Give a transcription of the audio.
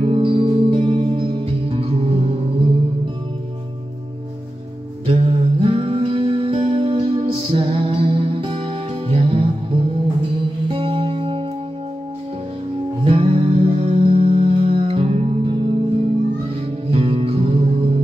Dengan sayapmu naungiku.